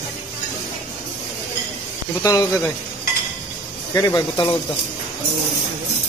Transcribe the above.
Ibutang na ito. Kaya ba, ibutang na ito.